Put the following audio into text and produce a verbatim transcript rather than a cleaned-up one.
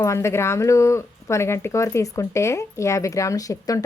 వంద గ్రాములు పొనగంటి కూర తీసుకుంటే యాభై గ్రాముల శక్తి ఉంటుంది.